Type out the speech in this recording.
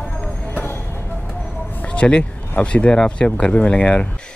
चलिए अब सीधे यार आपसे अब घर पे मिलेंगे यार।